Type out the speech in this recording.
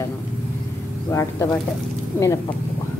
వాటితో పాటు మినపప్పు.